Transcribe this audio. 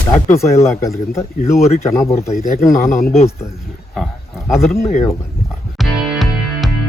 Doctor soil ಹಾಕೋದ್ರಿಂದ ಇಳುವರಿ ಚೆನ್ನಾಗಿ ಬರ್ತಾ ಇದೆ. ಯಾಕಂದ್ರೆ ನಾನು ಅನುಭವಿಸ್ತಾ ಇದ್ದೀನಿ. ಅದನ್ನ ಹೇಳಬಲ್ಲೆ.